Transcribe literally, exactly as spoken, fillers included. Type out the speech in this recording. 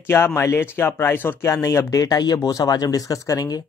क्या माइलेज, क्या प्राइस और क्या नई अपडेट आई है, वो सब आज हम डिस्कस करेंगे।